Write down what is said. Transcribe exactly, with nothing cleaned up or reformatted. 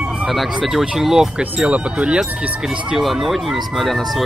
Она, кстати, очень ловко села по-турецки, скрестила ноги, несмотря на свой